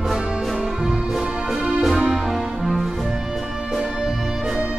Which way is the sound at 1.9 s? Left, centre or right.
Centre.